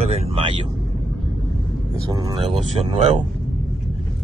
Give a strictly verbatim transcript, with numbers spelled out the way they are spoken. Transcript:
Del Mayo. Es un negocio nuevo.